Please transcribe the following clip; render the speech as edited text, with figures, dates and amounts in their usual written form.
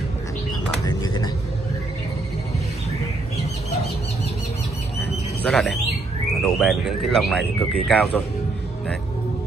Đấy, mở lên như thế này. Đấy, rất là đẹp. Độ bền cái lồng này thì cực kỳ cao rồi. Đấy.